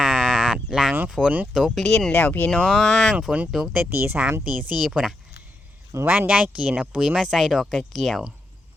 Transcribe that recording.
ศหลังฝนตกลิ้นแล้วพี่น้อง ฝนตกแต่ตี 3ตี 4พุ่นน่ะ หมู่บ้านยายกินเอาปุ๋ยมาใส่ดอกกระเกี่ยว